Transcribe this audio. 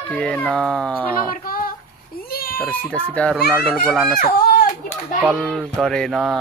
सकेन। तर सिधा सिधा रोनाल्डोले गोल हान्न सफल गरेन।